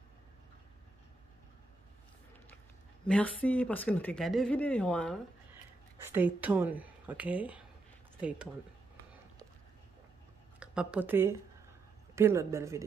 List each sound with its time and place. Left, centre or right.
3.1 s speech: centre
10.6 s a woman's voice: centre